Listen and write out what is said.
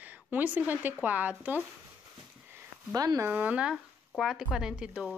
1,54. Banana, 4,42.